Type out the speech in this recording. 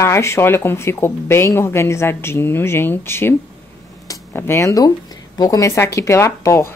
Baixo, olha como ficou bem organizadinho, gente. Tá vendo? Vou começar aqui pela porta.